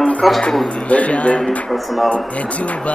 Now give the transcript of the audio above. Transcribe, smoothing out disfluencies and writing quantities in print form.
Cash Code is very, very personal.